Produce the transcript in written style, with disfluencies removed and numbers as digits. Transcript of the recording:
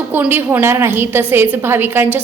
कोंडी होणार नाही, तसेच भाविकांच्या.